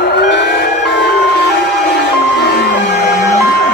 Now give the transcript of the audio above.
(no speech)